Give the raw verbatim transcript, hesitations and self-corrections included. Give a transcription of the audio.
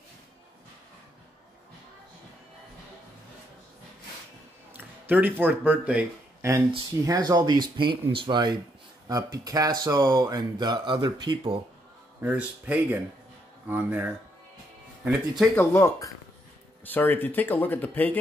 thirty-fourth birthday, and he has all these paintings by uh, Picasso and uh, other people. There's Pagan on there. And if you take a look, sorry, if you take a look at the Pagan,